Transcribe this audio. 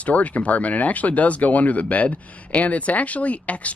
Storage compartment. It actually does go under the bed, and it's actually extra.